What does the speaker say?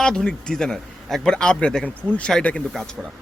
আধুনিক ডিজাইনার, একবার আপডেট। দেখেন ফুল শাড়িটা কিন্তু কাজ করা।